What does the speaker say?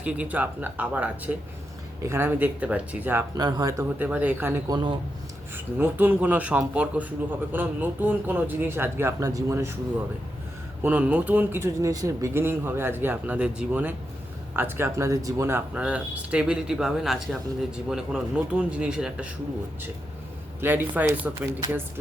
কিছু আপনার আবার আছে। এখানে আমি দেখতে পাচ্ছি যে আপনার হয়তো হতে পারে এখানে কোনো নতুন কোনো সম্পর্ক শুরু হবে, কোনো নতুন কোনো জিনিস আজকে আপনার জীবনে শুরু হবে, কোনো নতুন কিছু জিনিসের বিগিনিং হবে আজকে আপনাদের জীবনে। আজকে আপনাদের জীবনে আপনারা স্টেবিলিটি পাবেন। আজকে আপনাদের জীবনে কোনো নতুন জিনিসের একটা শুরু হচ্ছে। Clarify Ace of Pentacles.